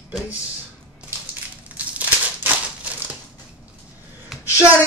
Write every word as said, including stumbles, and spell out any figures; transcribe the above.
Base. Shining.